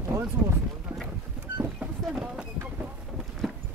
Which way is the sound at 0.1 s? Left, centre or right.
Right.